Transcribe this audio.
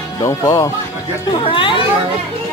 Don't fall. Right?